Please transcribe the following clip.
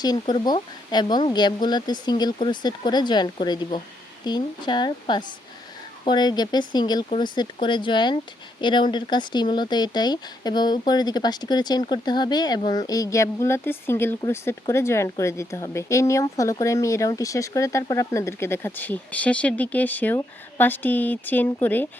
Chain করব এবং গ্যাপগুলোতে single crochet করে জয়েন্ট করে দিব। 3 4 5, পরের গ্যাপে সিঙ্গেল ক্রোশেট করে জয়েন্ট। এই রাউন্ডের কাজটি মূলত এটাই। এবং উপরের দিকে 5টি করে চেইন করতে হবে এবং এই গ্যাপগুলোতে সিঙ্গেল ক্রোশেট করে জয়েন্ট করে দিতে হবে। এই নিয়ম ফলো করে আমি এই রাউন্ডটি শেষ করে তারপর আপনাদেরকে দেখাচ্ছি। শেষের দিকে এসেও 5টি চেইন করে।